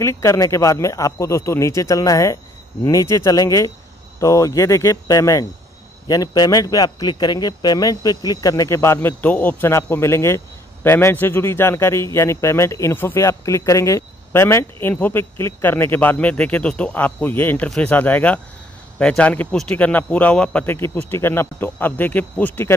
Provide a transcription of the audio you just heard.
Click करने के बाद में आपको दोस्तों नीचे चलना है। नीचे चलेंगे तो ये देखिए पेमेंट, यानी पेमेंट पे आप क्लिक करेंगे। पेमेंट पे क्लिक करने के बाद में दो ऑप्शन आपको मिलेंगे, पेमेंट से जुड़ी जानकारी यानी पेमेंट इन्फो पे आप क्लिक करेंगे। पेमेंट इन्फो पे क्लिक करने के बाद में देखिए दोस्तों आपको ये इंटरफेस आ जाएगा। पहचान की पुष्टि करना पूरा हुआ, पते की पुष्टि करना। तो अब देखिए पुष्टि।